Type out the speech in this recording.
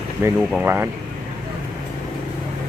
เมนูของร้าน